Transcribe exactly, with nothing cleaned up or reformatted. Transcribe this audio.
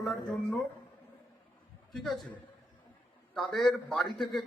জন্য, ঠিক আছে, তাদের বাড়ি থেকে।